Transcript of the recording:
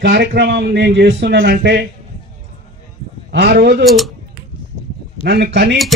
కార్యక్రమం నేను చేస్తున్నానంటే ఆ రోజు నన్ను కని.